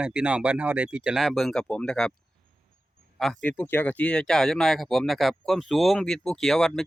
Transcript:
ให้พี่น้องบ้านเฮาได้พิจารณาเบิ่งครับผมนะครับ อ่ะบิดภูเขียวกับสีเจ้าจักหน่อยครับผมนะครับความสูงบิดภูเขียววัดเมื่อ